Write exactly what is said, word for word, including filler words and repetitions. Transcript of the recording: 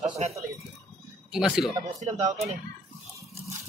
কি মাছ ছিল? বলছিলাম তাও তো নেই।